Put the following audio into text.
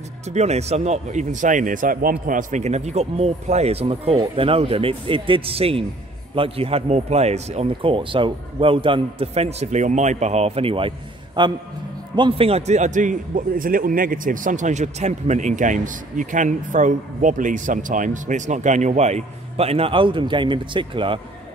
To be honest, I'm not even saying this. At one point I was thinking, have you got more players on the court than Oldham? It did seem like you had more players on the court. So well done defensively on my behalf anyway. One thing I do is a little negative. Sometimes your temperament in games, you can throw wobbly sometimes when it's not going your way. But in that Oldham game in particular,